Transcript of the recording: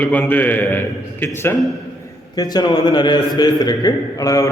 உங்களுக்கு வந்து கிச்சனும் வந்து நிறைய ஸ்பேஸ் இருக்குது. அழகாக.